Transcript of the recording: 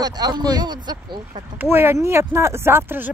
Вот, а у нее вот заколка такая. Ой, а нет, завтра же.